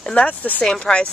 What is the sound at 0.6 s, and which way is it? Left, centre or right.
Speech, centre.